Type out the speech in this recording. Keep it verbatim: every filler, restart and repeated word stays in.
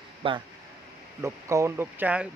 បាទដប់កូនដប់ចៅ។